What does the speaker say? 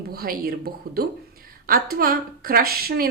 ಇರಬಹುದು ಅಥವಾ ಕ್ರಶ್ನಿಂದ.